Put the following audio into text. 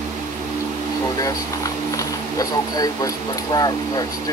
So that's okay, but still.